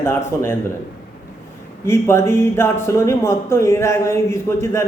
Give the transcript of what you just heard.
Dots ఉన్నాయి అందులో. ఈ 10 డాట్స్లోని మొత్తం ఏ రాగమైనా తీసుకొచ్చి దాన్ని.